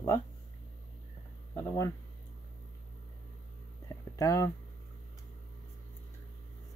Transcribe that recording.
Another one. Tap it down.